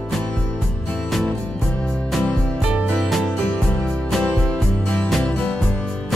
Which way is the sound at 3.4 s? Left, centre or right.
Centre.